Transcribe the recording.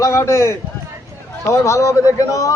ঘাটে সবাই ভালোভাবে দেখে নাও।